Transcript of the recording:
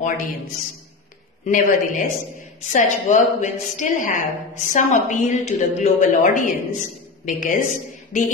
Audience. Nevertheless, such work will still have some appeal to the global audience because the